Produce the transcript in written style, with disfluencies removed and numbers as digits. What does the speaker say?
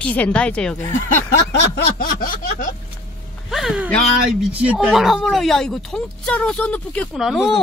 비샌다 이제 여기. 야, 미치겠다. 어머나 어머나, 야 이거 통짜로 썬루프 깼구나 너.